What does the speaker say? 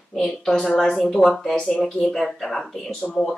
Niin toisenlaisiin tuotteisiin ja kiinteyttävämpiin sun muuta.